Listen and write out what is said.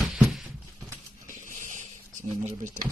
W sumie może być tak.